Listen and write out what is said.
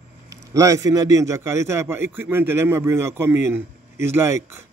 Life in a danger, because the type of equipment that them bring a come in is like